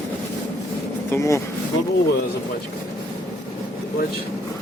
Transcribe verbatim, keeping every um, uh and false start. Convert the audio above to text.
Тому Лобовое запачкано. Ти бачиш?